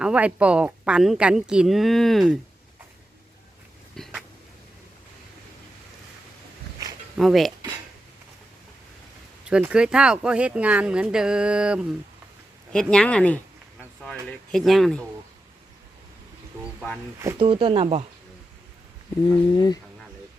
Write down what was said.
เอาไว้ปอกปันกันกิน มาแวะ ส่วนเคยเฒ่าก็เฮ็ดงานเหมือนเดิม เฮ็ดหยังอันนี้ กำลังซอยเหล็ก เฮ็ดหยังอันนี้ ประตูบาน ประตูต้นน่ะบ่ ทางหน้าเหล็ก